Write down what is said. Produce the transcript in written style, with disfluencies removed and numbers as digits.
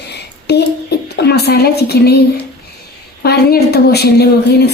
മസാല ചിക്കനെ വരഞ്ഞെടുത്ത പോർഷനിൽ നമുക്കിങ്ങനെ.